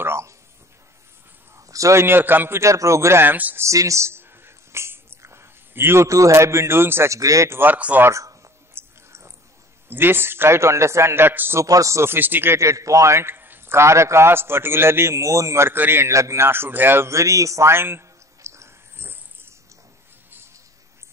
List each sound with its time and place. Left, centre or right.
0.0 s a sound: right
1.7 s a sound: right
2.0 s a man's voice: right
2.6 s a man's voice: right
3.3 s speech: right
3.5 s a sound: right
7.2 s speech: right
7.4 s speech: right
8.1 s a sound: right
9.8 s a man's voice: right
11.6 s a man's voice: right
12.5 s a man's voice: right
16.1 s speech: right